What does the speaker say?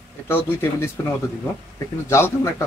এটাও 2 টেবিল স্পুনের মতো দিব। এটা কিন্তু জাল তেমন একটা।